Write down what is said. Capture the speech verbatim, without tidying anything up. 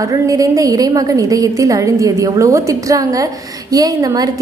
அருள் நிறைந்த இறைமகன் இதயத்தில் அழுந்தியது. எவ்வளவோ திட்டுறாங்க, ஏன் இந்த மாதிரி.